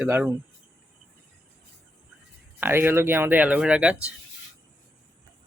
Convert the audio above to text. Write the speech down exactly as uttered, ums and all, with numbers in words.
দারুণ। আর এই হলো গিয়ে আমাদের অ্যালোভেরা গাছ।